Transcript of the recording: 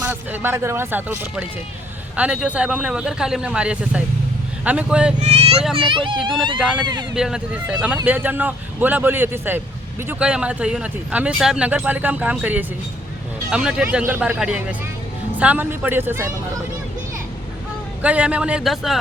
મારા ઘરવાળા સાતળ ઉપર પડી છે. અને જો સાહેબ, અમને વગર ખાલી અમને મારીએ છે સાહેબ. અમે કોઈ અમને કોઈ કીધું નથી, ગાળ નથી દીધી, બેલ નથી દીધી સાહેબ. અમારે બે જણનો બોલાબોલી હતી સાહેબ, બીજું કંઈ અમારે થયું નથી. અમે સાહેબ નગરપાલિકામાં કામ કરીએ છીએ. અમને ઠેઠ જંગલ બહાર કાઢી આવ્યા છે. સામાન બી પડ્યો છે સાહેબ અમારો બધો. કંઈ અમે મને 10.